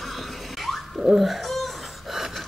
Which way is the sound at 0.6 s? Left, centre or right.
Centre.